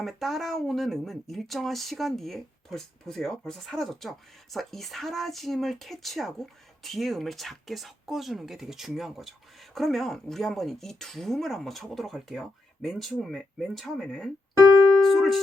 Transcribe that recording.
다음에 따라오는 음은 일정한 시간 뒤에 보세요. 벌써 사라졌죠? 그래서 이 사라짐을 캐치하고 뒤에 음을 작게 섞어주는 게 되게 중요한 거죠. 그러면 우리 한번 이 두 음을 한번 쳐보도록 할게요. 맨 처음에는 솔을.